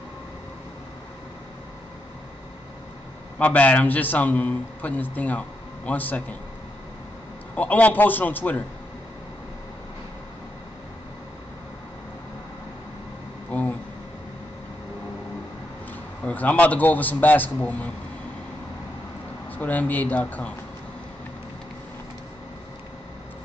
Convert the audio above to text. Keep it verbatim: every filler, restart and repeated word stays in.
My bad. I'm just um putting this thing out. One second. I, I won't post it on Twitter. Boom. Because I'm about to go over some basketball, man. Let's go to N B A dot com.